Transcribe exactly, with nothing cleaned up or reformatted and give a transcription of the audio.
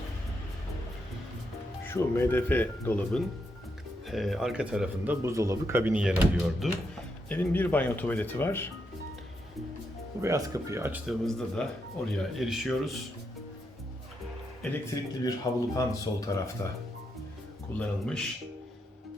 Şu M D F dolabın, e, arka tarafında buzdolabı kabini yer alıyordu. Evin bir banyo tuvaleti var. Bu beyaz kapıyı açtığımızda da oraya erişiyoruz. Elektrikli bir havlupan sol tarafta kullanılmış.